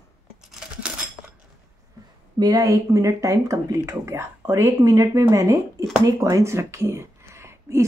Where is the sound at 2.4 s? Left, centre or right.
Right.